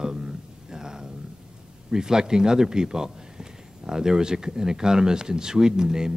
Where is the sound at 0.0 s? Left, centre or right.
Centre.